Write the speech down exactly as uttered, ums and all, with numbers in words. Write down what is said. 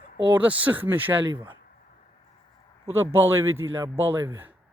Orada sıx meşəlik var. Bu da bal evi deyirlər, bal evi.